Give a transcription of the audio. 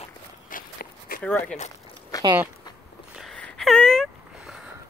Hey, reckon. Huh.